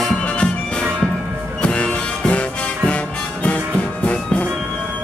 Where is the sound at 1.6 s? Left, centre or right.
Centre.